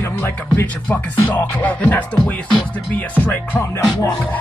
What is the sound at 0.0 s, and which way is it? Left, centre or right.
Music, left.